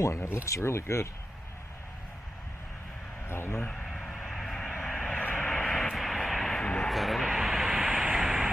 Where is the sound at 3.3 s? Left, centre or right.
Left.